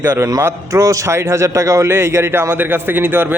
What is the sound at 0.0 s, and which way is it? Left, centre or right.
A man's voice, right.